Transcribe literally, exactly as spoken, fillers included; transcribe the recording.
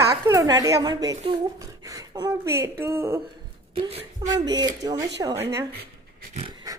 রাখলো না রে আমার বেটু, আমার বেটু, আমার বেটু, আমার সোনা।